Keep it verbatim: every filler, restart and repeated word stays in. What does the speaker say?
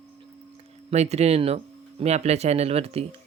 मैत्रिणींनो, मी आपल्या चॅनलवरती.